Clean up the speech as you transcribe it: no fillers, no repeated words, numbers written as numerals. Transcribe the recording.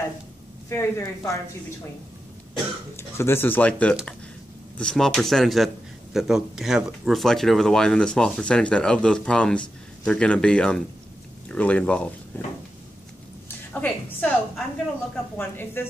Very, very far and few between. So this is like the small percentage that they'll have reflected over the y, and then the small percentage that of those problems they're going to be really involved. Okay, so I'm going to look up one. If this